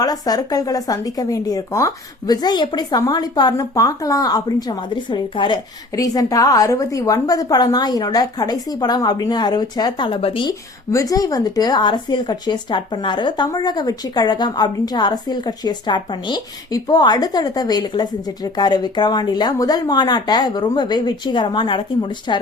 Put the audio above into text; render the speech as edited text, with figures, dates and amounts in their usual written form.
பல சறுக்கல்களை சந்திக்க வேண்டியிருக்கும். விஜய் எப்படி சமாளிப்பார்னு பார்க்கலாம் அப்படின்ற மாதிரி சொல்லியிருக்காரு. ரீசெண்டா 69 படம் தான் என்னோட கடைசி படம் அப்படின்னு அறிவிச்ச தளபதி விஜய் வந்துட்டு அரசியல் கட்சியை ஸ்டார்ட் பண்ணாரு. தமிழக வெற்றி கழகம் அப்படின்ற அரசியல் கட்சியை ஸ்டார்ட் பண்ணி இப்போ அடுத்தடுத்த வேலைகளை செஞ்சுட்டு இருக்காரு. விக்கிரவாண்டியில முதல் மாநாட்டை ரொம்பவே வெற்றிகரமா நடத்தி முடிச்சிட்டாரு.